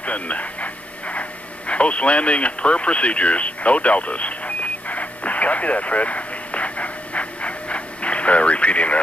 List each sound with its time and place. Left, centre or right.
0.0 s speech: left
1.7 s radio: left